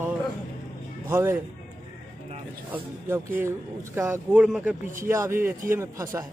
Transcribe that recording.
और भवे, अब जबकि उसका गोड़ में के बिछिया अभी एथिए में फंसा है।